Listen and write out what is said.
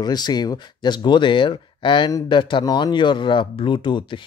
Receive, just go there and turn on your Bluetooth.